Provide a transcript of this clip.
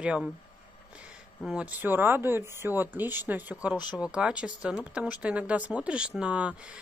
Прям вот, все радует, все отлично, все хорошего качества. Ну, потому что иногда смотришь на